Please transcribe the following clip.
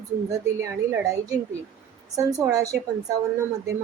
झुंज दिली आणि लढाई जिंकली. सन 1655 मध्ये.